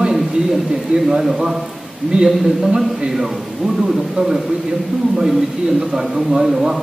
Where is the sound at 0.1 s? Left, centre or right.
Centre.